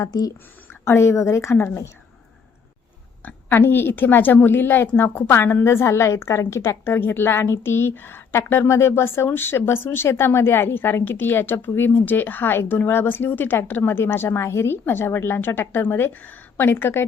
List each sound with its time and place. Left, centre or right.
0.0 s a woman's voice: left
0.7 s a woman's voice: left
3.2 s a woman's voice: left